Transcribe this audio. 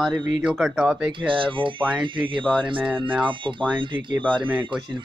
हमारे वीडियो का टॉपिक है वो पाइन ट्री के बारे में। मैं आपको पाइन ट्री के बारे में कुछ।